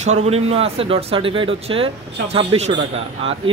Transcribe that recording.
সর্বনিম্ন আছে dot certified হচ্ছে 2600 টাকা, আর।